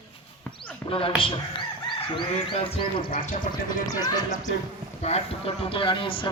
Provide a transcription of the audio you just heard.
पुढील आयुष्य सुरेखा चेंडू बॅटच्या पट्ट्यामध्ये कट लागते, बॅट कट होतोय आणि.